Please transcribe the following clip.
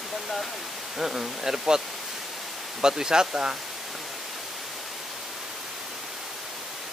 Bandara. Airport tempat wisata.